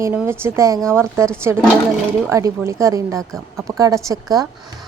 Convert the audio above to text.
മീനും വെച്ച് തേങ്ങ വറുത്തരച്ചെടുത്ത് നല്ലൊരു അടിപൊളി കറി ഉണ്ടാക്കാം. അപ്പോൾ കടച്ചക്ക